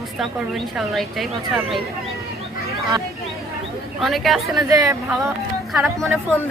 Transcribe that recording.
ব্যবস্থা করবো ইনশাল্লাহ, এটাই কথা ভাই। আর অনেকে আছে না যে ভালো খারাপ মনে ফোন।